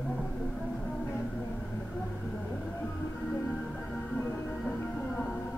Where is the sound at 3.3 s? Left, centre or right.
Centre.